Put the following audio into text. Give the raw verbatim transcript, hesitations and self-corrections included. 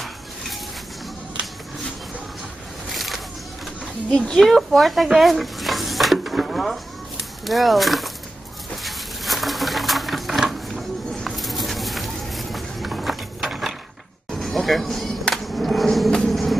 Did you fart again? Uh-huh. Girl. Okay.